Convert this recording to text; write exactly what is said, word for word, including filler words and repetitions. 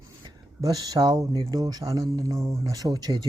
બસ સાવ નિર્દોષ આનંદનો નશો છે.